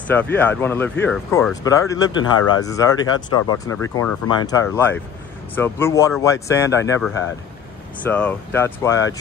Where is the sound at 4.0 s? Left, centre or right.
Centre.